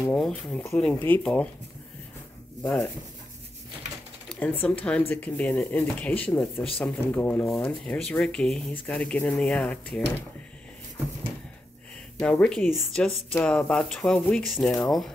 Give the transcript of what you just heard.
Including people. And sometimes it can be an indication that there's something going on. Here's Rikkie. He's got to get in the act here. Now, Rickie's just about 12 weeks now.